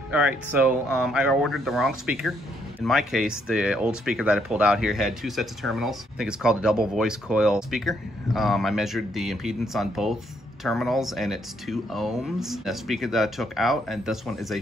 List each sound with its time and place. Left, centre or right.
0.1 s speech: centre